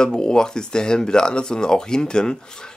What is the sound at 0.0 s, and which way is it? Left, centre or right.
A man's voice, centre.